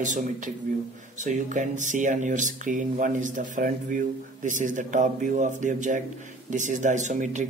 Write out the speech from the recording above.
Isometric view. So you can see on your screen, one is the front view, this is the top view of the object, this is the isometric.